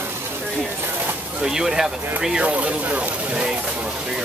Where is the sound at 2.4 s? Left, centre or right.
Right.